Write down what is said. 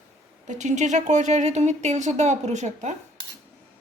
तर चिंचेच्या कोळाच्या ऐवजी तुम्ही तेलसुद्धा वापरू शकता.